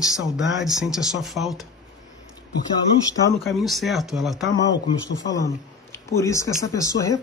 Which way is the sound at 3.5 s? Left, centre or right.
Centre.